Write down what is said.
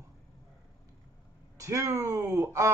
2